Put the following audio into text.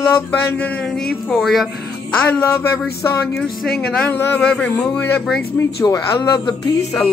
Love bending the knee for you. I love every song you sing, and I love every movie that brings me joy. I love the peace. I